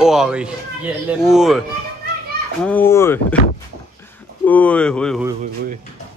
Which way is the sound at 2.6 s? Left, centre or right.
Centre.